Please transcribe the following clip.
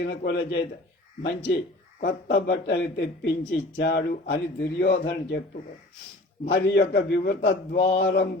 కుల చేత మంచి కొత్త బట్టలు తెప్పించి ఇచ్చాడు అని దుర్యోధను చెప్పుకో. మరి యొక్క వివృత ద్వారం.